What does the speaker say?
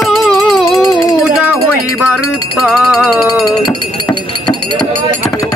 পূজা হইবার।